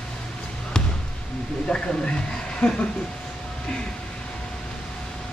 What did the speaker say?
Lembrei da câmera.